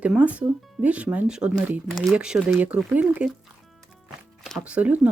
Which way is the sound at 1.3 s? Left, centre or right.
Centre.